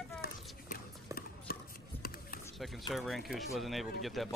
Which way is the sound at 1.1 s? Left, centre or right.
Left.